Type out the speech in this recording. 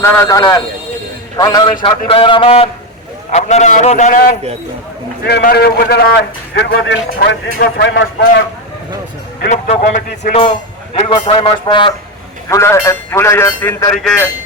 আপনারা জানেন। সংগ্রামী সাথী ভাইয়ের আমার, আপনারা আরো জানেন, চিলমারী উপজেলায় দীর্ঘ 6 মাস পর বিলুপ্ত কমিটি ছিল। দীর্ঘ 6 মাস পর জুলাইয়ের 3 তারিখে।